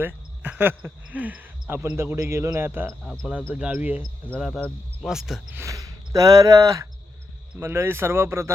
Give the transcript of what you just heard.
आपण तर कुठे गेलो नाही आता, आपण आता गावी आहे जरा आता मस्त. तर मंडळी, सर्वप्रथम.